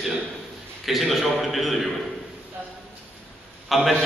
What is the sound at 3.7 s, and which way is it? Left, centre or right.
Speech, centre.